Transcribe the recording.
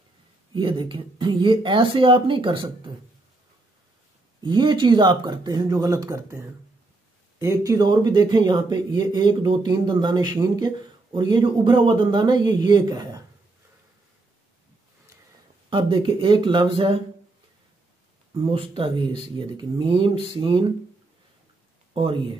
ये देखें, ये ऐसे आप नहीं कर सकते, ये चीज आप करते हैं जो गलत करते हैं। एक चीज और भी देखें, यहाँ पे ये 1 2 3 दंदाने शीन के, और ये जो उभरा हुआ दंदाना है ये का है। अब देखिए एक लफ्ज है मुस्तगीस, ये देखिए मीम सीन और ये।